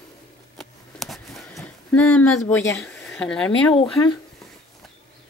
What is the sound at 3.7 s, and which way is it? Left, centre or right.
Speech, left.